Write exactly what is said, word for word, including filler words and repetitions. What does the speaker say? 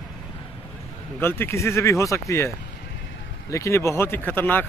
गलती किसी से भी हो सकती है, लेकिन ये बहुत ही खतरनाक।